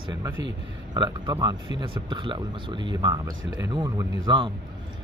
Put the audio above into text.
ما في هلا طبعا في ناس بتخلق والمسؤولية معها، بس القانون والنظام.